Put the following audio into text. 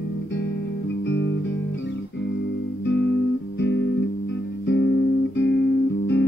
(no speech)